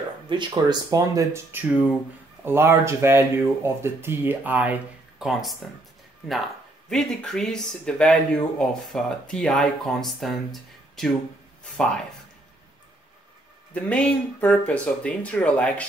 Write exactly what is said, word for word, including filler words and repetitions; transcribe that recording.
Which corresponded to a large value of the T I constant. Now, we decrease the value of uh, T I constant to five. The main purpose of the integral action